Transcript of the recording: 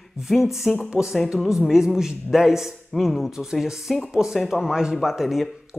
25% nos mesmos 10 minutos, ou seja, 5% a mais de bateria.